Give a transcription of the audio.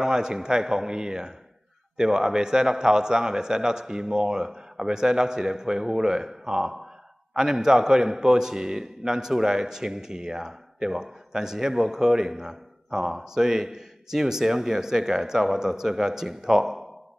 拢爱穿太空衣啊，对无？也袂使落头鬃，也袂使落一支毛落，也袂使落一个皮肤落，吼。按呢毋才有可能保持咱厝内清气啊，对无？但是彼无可能啊，吼。所以只有西方极乐世界才有法度做到净土。